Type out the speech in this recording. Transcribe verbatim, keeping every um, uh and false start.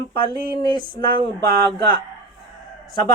Pampalinis ng baga. Sa